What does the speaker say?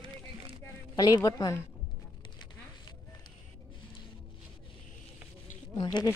Palibot man. Oh, sige.